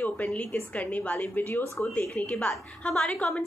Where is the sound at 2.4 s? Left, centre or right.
Centre.